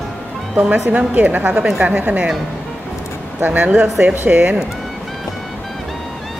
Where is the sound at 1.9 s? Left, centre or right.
Right.